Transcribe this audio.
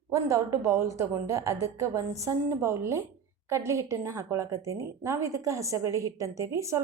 ಒಂದು ದೊಡ್ಡ ಬೌಲ್ ತೊಗೊಂಡು ಅದಕ್ಕೆ ಒಂದು ಸಣ್ಣ ಬೌಲ್ಲೇ ಕಡ್ಲೆ ಹಿಟ್ಟನ್ನು ಹಾಕೊಳಕತ್ತೀನಿ. ನಾವು ಇದಕ್ಕೆ ಹಸೆಬೇಳೆ ಹಿಟ್ಟು ಅಂತೀವಿ. ಸ್ವಲ್ಪ.